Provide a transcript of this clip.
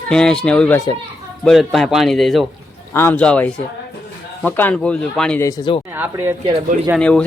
ભેંસ ને ઊભા છે, બળદ પાસે પાણી જાય. જો આમ જવાય છે, મકાન બહુ પાણી જાય છે. જો આપણે અત્યારે બળજાને એવું.